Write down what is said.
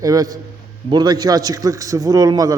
Evet. Buradaki açıklık sıfır olmaz.